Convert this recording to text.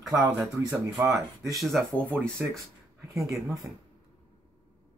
Clouds at 375. This shit's at 446. I can't get nothing.